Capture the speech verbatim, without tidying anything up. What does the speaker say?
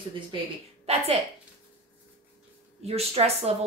With his baby. That's it. Your stress level.